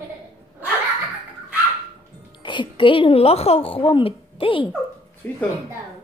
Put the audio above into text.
Kaden lacht al gewoon meteen. Vito.